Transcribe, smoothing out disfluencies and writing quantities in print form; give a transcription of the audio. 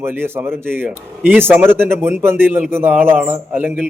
വലിയ സമരം ചെയ്യുകയാണ്. ഈ സമരത്തിന്റെ മുൻപന്തിയിൽ നിൽക്കുന്ന ആളാണ്, അല്ലെങ്കിൽ